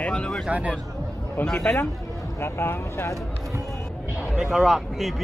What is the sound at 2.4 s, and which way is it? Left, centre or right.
Speech, left.